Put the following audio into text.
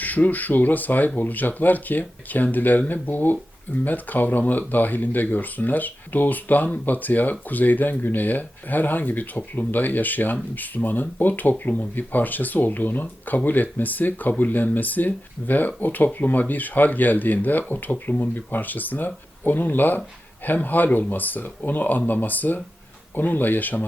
Şu şuura sahip olacaklar ki kendilerini bu ümmet kavramı dahilinde görsünler. Doğudan batıya, kuzeyden güneye herhangi bir toplumda yaşayan Müslümanın o toplumun bir parçası olduğunu kabul etmesi, kabullenmesi ve o topluma bir hal geldiğinde o toplumun bir parçasına onunla hemhal olması, onu anlaması, onunla yaşaması.